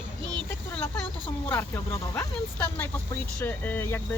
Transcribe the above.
I te, które latają, to są murarki ogrodowe, więc ten najpospolitszy jakby